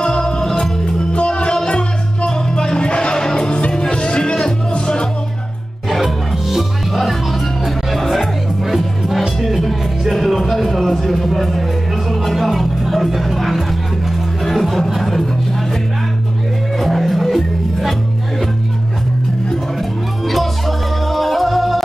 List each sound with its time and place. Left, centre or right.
0.0 s music: left
1.1 s music: left
5.9 s music: centre
16.7 s music: centre
20.2 s music: centre